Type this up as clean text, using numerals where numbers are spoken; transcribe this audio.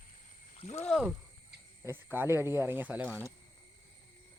അയ്യോ ഗൈസ്, കാല് കഴുകി ഇറങ്ങിയ സ്ഥലമാണ്.